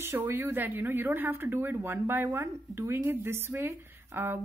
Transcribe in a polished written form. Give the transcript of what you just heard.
Show you that, you know, you don't have to do it one by one. Doing it this way